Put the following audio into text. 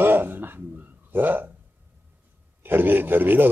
Ya. Terbiyeli.